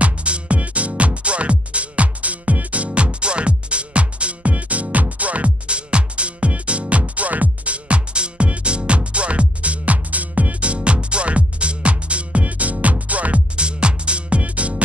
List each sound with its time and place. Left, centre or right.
0.0 s music: right